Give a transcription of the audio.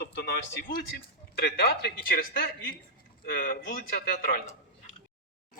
Тобто на ось цій вулиці три театри, і через те і вулиця Театральна.